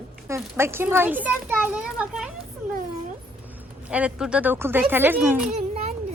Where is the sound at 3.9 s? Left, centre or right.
Centre.